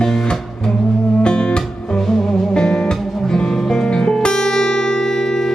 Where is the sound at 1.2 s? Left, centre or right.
Left; by 5.5 s centre.